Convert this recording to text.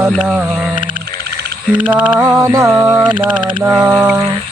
না না না না না।